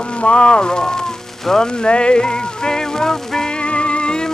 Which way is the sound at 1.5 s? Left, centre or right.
Left.